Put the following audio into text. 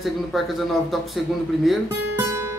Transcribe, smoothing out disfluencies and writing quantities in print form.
Segundo par casa 9, toco o segundo primeiro.